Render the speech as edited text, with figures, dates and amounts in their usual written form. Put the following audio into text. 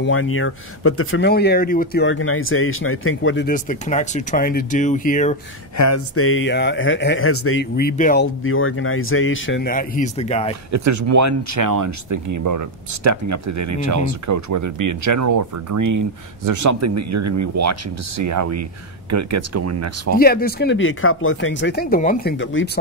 1 year, but the familiarity with the organization, I think what it is the Canucks are trying to do here as they rebuild the organization, he's the guy. If there's one challenge thinking about it, stepping up to the NHL as a coach, whether it be in general or for Green, is there something that you're going to be watching to see how he gets going next fall? Yeah, there's going to be a couple of things. I think the one thing that leaps